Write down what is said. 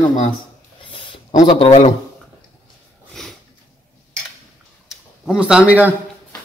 Nomás. Vamos a probarlo. ¿Cómo está, amiga?